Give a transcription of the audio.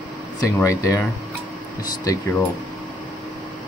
thing right there. Just take your old